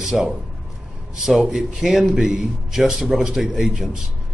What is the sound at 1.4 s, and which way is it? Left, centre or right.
Speech, centre.